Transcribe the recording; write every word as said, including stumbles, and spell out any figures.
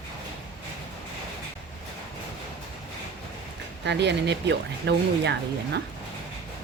ဒါလေးကနည်းနည်းပျော့တယ်လုံးလို့ရသေးတယ်နော်။